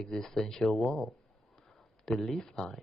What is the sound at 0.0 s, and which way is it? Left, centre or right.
Speech, centre.